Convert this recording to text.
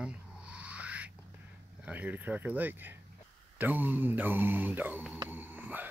Out here to Cracker Lake. Dum, dum, dum.